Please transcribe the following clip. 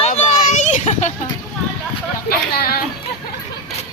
Bye-bye! Na.